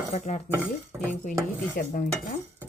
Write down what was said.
పట్లాడుతుంది, వేగిపోయినాయి, తీసేద్దాం. ఇంకా.